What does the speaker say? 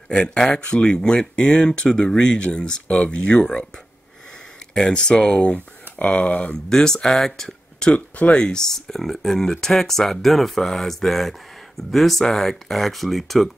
And actually went into the regions of Europe. And so this act took place, and the text identifies that this act actually took